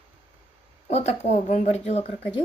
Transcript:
Отакого бомбарділо крокодил.